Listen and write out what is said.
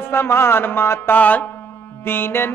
समान माता दीन।